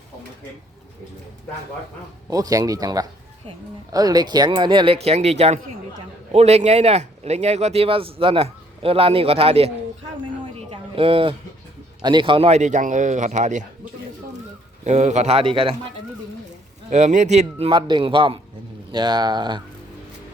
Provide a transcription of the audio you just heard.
โอ้แข็งดีจังวะ แข็งนะ เออเหล็กแข็งอันเนี้ยเหล็กแข็งดีจัง แข็งดีจัง โอ้เหล็กไงนะเหล็กไงก็ที่ว่านั่นน่ะเออร้านนี้ก็ทาดี ข้าวน้อยๆดีจัง เออ อันนี้เขาน้อยดีจังเออเขาทาดี บ่ต้องไปต้มเลย เออเขาทาดีกันนะ มัดอันนี้ดึงเลย เออมีที่มัดดึงพร้อมอย่า